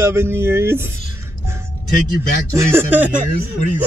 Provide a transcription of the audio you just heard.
Years. Take you back 27 years? What are you?